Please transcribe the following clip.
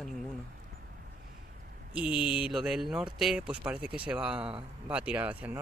Ninguno. Y lo del norte, pues parece que se va a tirar hacia el norte.